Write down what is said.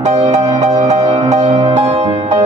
(no speech)